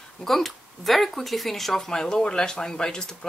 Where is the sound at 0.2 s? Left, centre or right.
Centre.